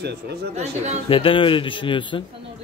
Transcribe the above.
Sonra zaten şey. Neden öyle düşünüyorsun?